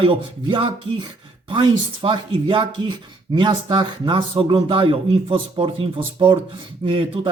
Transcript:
W jakich państwach i w jakich miastach nas oglądają. Infosport, Infosport. Tutaj.